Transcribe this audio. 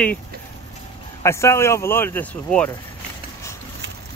I slightly overloaded this with water.